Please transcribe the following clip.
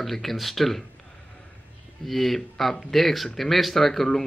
लेकिन स्टिल ये आप देख सकते हैं। मैं इस तरह कर लूँगा।